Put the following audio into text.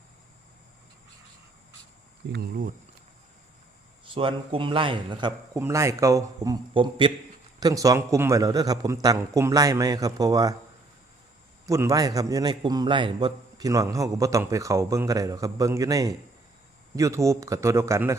วิ่งรูด ส่วนกลุ่มไล่นะครับกลุ่มไล่เก่าผมปิดทั้งสองกลุ่มไว้แล้วเด้อครับ ผมตั้งกลุ่มไล่ไหมครับ เพราะว่า วุ่นวายครับอยู่ในกลุ่มไล่บ่พี่น้องเฮาก็บ่ต้องไปเข้าเบิ่งก็ได้หรอกครับ เบิ่งอยู่ใน YouTube ก็ตัวเดียวกันนะ